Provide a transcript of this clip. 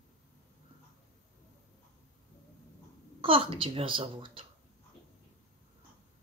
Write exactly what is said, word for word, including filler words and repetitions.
Как тебя зовут?